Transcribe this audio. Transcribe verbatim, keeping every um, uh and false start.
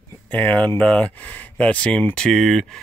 And uh, that seemed to